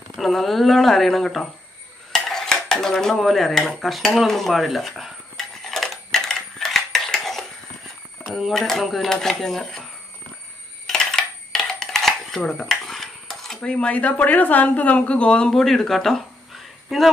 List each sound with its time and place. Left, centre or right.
0.1 s speech: centre
2.1 s dishes: centre
8.3 s speech: centre
10.9 s coin: centre
13.6 s speech: centre
15.5 s speech: centre